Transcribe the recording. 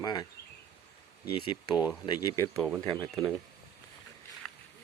มา 20 ตัวได้ 21 ตัวมันแถมให้ตัวหนึ่ง